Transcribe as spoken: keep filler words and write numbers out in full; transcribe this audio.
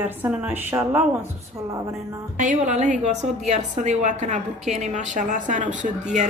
Diyaarsanana insha Allah, waan soo soo laabanaynaa. Ayo walaalahayga, waa soo diyaarsaday, waa kanaa burkeenay, maasha Allah, saana usoo diyaar.